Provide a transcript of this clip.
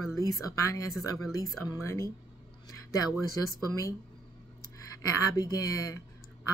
Release of finances, a release of money that was just for me. And I began